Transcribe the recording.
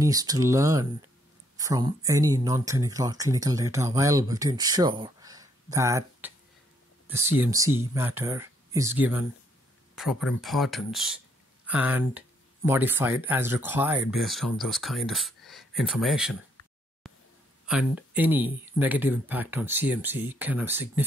Needs to learn from any nonclinical or clinical data available to ensure that the CMC matter is given proper importance and modified as required based on those kind of information. And any negative impact on CMC can have significant